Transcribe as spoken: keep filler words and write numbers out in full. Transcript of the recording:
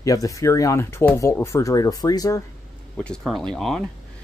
You have the Furrion twelve volt refrigerator freezer, which is currently on.